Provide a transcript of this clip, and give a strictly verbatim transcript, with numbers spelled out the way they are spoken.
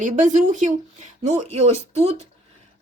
Без рухів. Ну і ось тут.